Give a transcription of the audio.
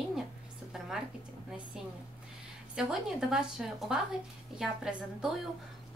В супермаркеті насіння. Сьогодні до вашої уваги я презентую